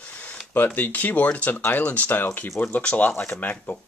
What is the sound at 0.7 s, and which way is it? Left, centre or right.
Speech, left.